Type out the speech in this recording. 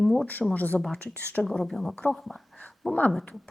Młodszy może zobaczyć, z czego robiono krochmal, bo mamy tu.